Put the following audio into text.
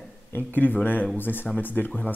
É incrível, né? Os ensinamentos dele com relação